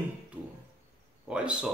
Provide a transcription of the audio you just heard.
Olha só.